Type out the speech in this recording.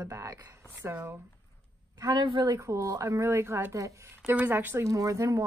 The back. So kind of really cool. I'm really glad that there was actually more than one.